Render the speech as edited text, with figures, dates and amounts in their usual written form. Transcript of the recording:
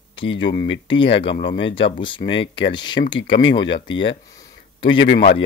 की जो मिट्टी है गमलों में, जब उसमें कैल्शियम की कमी हो जाती है तो ये बीमारी।